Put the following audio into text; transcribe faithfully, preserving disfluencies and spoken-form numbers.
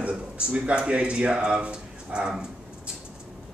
Of the book. So we've got the idea of um,